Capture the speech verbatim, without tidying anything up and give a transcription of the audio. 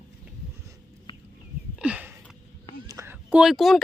কই কোন?